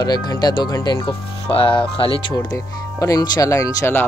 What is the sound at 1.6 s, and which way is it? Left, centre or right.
Speech, left.